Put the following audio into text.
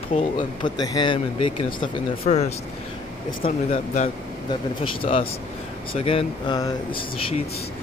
Pull and put the ham and bacon and stuff in there first, it's not really that beneficial to us. So again, this is the Sheetz.